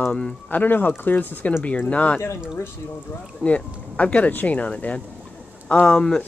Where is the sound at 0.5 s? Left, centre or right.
Left.